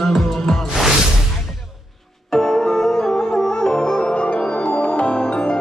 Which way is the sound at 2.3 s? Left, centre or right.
Centre.